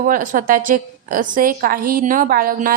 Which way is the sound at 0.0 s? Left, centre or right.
Right.